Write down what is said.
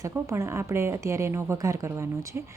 શકો, પણ આપણે અત્યારે એનો વઘાર કરવાનો છે.